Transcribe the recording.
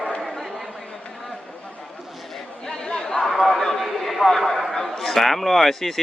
340